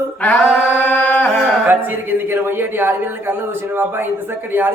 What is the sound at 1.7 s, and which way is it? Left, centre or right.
A man's voice, right.